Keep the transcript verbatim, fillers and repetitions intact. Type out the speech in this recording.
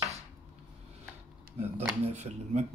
نقدر نقفل المكبس.